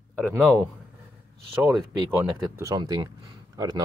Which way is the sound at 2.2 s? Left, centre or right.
Centre.